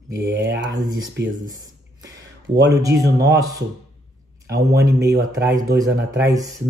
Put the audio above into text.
É as despesas. O óleo diesel nosso, há um ano e meio atrás, 2 anos atrás,